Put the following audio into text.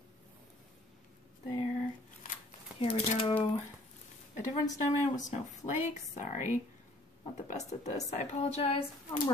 There. Here we go. A different snowman with snowflakes. Sorry, not the best at this. I apologize. I'm